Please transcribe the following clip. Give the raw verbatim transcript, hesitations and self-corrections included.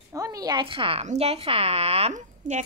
โอ้นี่ยายขาม ยายขาม ยาย